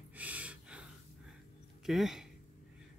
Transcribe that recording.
Oke.